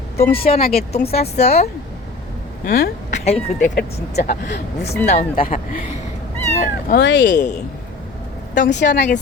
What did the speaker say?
똥 시원하게 똥 쌌어? 응? 아이고, 내가 진짜 웃음 나온다. 어이, 똥 시원하게.